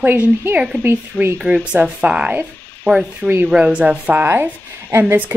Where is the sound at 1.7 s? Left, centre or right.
Centre.